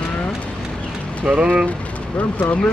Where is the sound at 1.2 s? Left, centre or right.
Right.